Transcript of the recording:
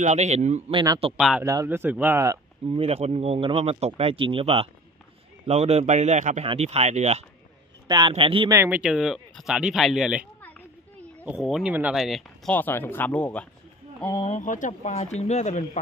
เราได้เห็นแม่น้ำตกปลาไปแล้วรู้สึกว่ามีแต่คนงงกันว่ามันตกได้จริงหรือเปล่า เราก็เดินไปเรื่อยๆครับไปหาที่พายเรือ แต่อ่านแผนที่แม่งไม่เจอสถานที่พายเรือเลย โอ้โห นี่มันอะไรเนี่ย ท่อสมัยสงครามโลกอะ อ๋อเขาจับปลาจริงด้วยแต่เป็นปลา